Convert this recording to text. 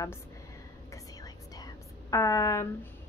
Because he likes tabs.